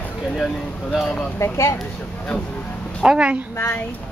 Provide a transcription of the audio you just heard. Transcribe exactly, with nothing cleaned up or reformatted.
קליאני, תודה רבה. בכיף. Okay. ביי.